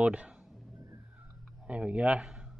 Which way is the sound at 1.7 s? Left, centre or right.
Centre.